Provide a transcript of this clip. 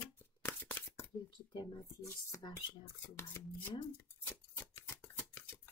Jaki temat jest ważny aktualnie?